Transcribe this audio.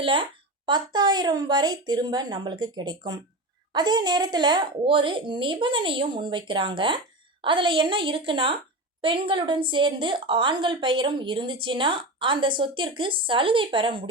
10,000 வரை திரும்ப நம்மளுக்கு கிடைக்கும். அதே நேரத்தில் ஒரு நிபந்தனையும் முன்வைக்கிறாங்க. அதில் என்ன இருக்குன்னா, பெண்களுடன் சேர்ந்து ஆண்கள் பெயரும் இருந்துச்சுன்னா அந்த சொத்திற்கு சலுகை பெற முடியும்.